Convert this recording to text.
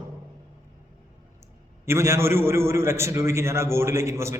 ഇപ്പൊ ഞാൻ ഒരു ലക്ഷം രൂപയ്ക്ക് ഞാൻ ആ ഗോൾഡിലേക്ക് ഇൻവെസ്റ്റ്മെന്റ്.